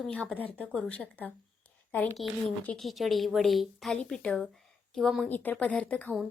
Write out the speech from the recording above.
तुम्ही हा पदार्थ करू शकता, कारण की नेहमीचे खिचडी, वडे, थालीपीठं किंवा मग इतर पदार्थ खाऊन.